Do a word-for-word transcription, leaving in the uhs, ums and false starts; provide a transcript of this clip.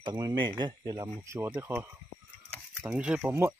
Tầng mẹ mẹ thế để làm một số thế khó tầng sẽ có mất.